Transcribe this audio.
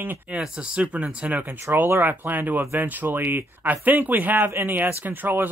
It's a Super Nintendo controller. I plan to eventually, I think we have NES controllers.